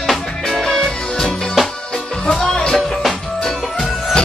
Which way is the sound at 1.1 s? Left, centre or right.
Centre.